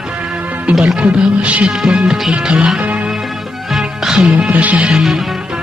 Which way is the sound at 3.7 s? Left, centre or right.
Centre.